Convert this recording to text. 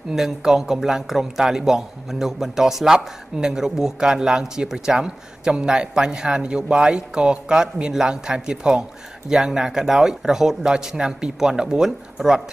និងកងកម្លាំងក្រុមតាលីបង់ មនុស្សបន្តស្លាប់និងរបួសកើនឡើងជាប្រចាំ ចំណែកបញ្ហានយោបាយក៏កើតមានឡើងថែមទៀតផង។ យ៉ាងណាក៏ដោយ រហូតដល់ឆ្នាំ2014 រដ្ឋ